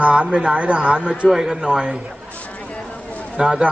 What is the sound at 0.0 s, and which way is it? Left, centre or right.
Speech, right.